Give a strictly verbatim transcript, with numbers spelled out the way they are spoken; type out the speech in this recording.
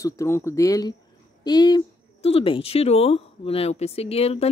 O tronco dele. E tudo bem, tirou, né, o pessegueiro.